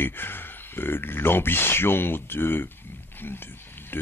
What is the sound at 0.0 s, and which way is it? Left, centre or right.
Speech, left.